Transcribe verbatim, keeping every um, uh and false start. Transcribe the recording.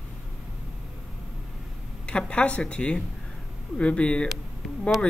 Capacity will be what we